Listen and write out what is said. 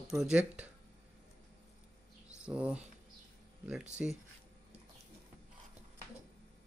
Project. So let's see.